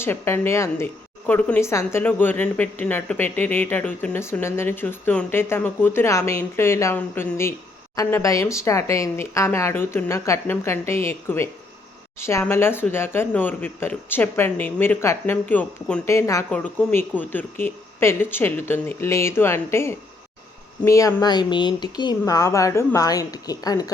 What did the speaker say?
చెప్పండి అంది. కొడుకుని సంతలో గొర్రెను పెట్టినట్టు పెట్టి రేటు అడుగుతున్న సునందని చూస్తూ ఉంటే తమ కూతురు ఆమె ఇంట్లో ఎలా ఉంటుంది అన్న భయం స్టార్ట్ అయింది. ఆమె అడుగుతున్న కట్నం కంటే ఎక్కువే. శ్యామల సుధాకర్ నోరు విప్పరు. చెప్పండి, మీరు కట్నంకి ఒప్పుకుంటే నా కొడుకు మీ కూతురికి పెళ్లి చెల్లుతుంది. లేదు అంటే మీ అమ్మాయి మీ ఇంటికి, మావాడు మా ఇంటికి అని.